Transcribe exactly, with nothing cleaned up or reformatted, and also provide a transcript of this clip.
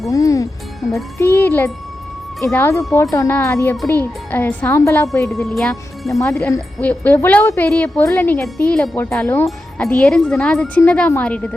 நம்ம தீயில ஏதாவது போட்டோன்னா அது எப்படி சாம்பலாக போயிடுது இல்லையா? இந்த மாதிரி அந்த எவ்வளவு பெரிய பொருளை நீங்கள் தீயில போட்டாலும் அது எரிஞ்சுதுன்னா அது சின்னதாக மாறிடுது.